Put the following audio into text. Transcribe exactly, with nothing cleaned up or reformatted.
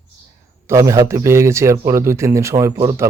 তো আমি হাতে পেয়ে গেছি। এরপরে দুই তিন দিন সময় পর তার।